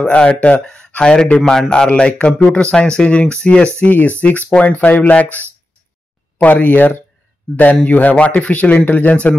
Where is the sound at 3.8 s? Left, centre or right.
Left.